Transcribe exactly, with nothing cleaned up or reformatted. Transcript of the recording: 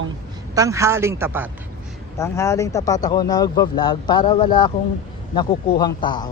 Tanghaling tapat. Tanghaling tapat ako nagva-vlog para wala akong nakukuhang tao.